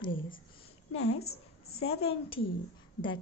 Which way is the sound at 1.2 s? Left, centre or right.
Left.